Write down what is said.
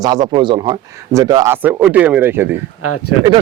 যা যা প্রয়োজন হয় যেটা আছে ওইটাই আমি রেখে দিই। আচ্ছা। এটা।